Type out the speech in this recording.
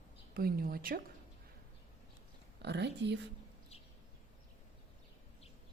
Пеньочок радів.